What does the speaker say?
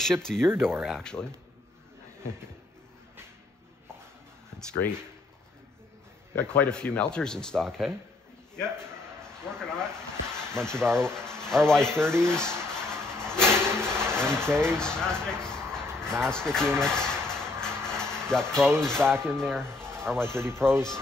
Shipped to your door, actually. That's great. Got quite a few melters in stock, hey? Yep, working on it. Bunch of our RY30s, MKs, Mastic units. Got Pros back in there, RY30 Pros.